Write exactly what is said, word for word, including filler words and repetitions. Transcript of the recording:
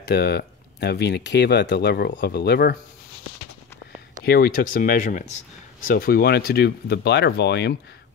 The uh, vena cava at the level of the liver. Here we took some measurements. So if we wanted to do the bladder volume,